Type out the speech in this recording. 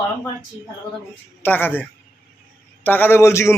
গরম করাচ্ছিস, ভালো কথা বলছিস। টাকা দে, টাকা দে বলছি কিন্তু।